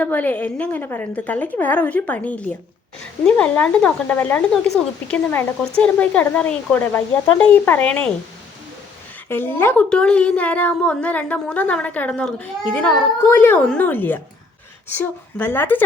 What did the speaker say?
പോലെ എന്നെ അങ്ങനെ പറയണത്? തള്ളയ്ക്ക് വേറെ ഒരു പണിയില്ല. നീ വല്ലാണ്ട് നോക്കണ്ട, വല്ലാണ്ട് നോക്കി സുഖിപ്പിക്കൊന്നും വേണ്ട. കുറച്ച് നേരം പോയി കിടന്നുറങ്ങിക്കൂടെ? വയ്യാത്തോണ്ടാ ഈ പറയണേ. എല്ലാ കുട്ടികളും ഈ നേരമാകുമ്പോൾ ഒന്നോ രണ്ടോ മൂന്നോ തവണ കിടന്നുറങ്ങും. ഇതിന് ഉറക്കമില്ല, ഒന്നുമില്ല. ഷോ, വല്ലാത്ത.